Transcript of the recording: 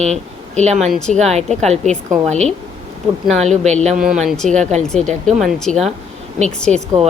ఇలా మంచిగా అయితే కలిపేసుకోవాలి. పుట్నాలు బెల్లము మంచిగా కలిసేటట్టు మంచిగా మిక్స్ చేసుకోవాలి.